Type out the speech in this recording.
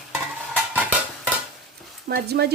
మధ్య మధ్య.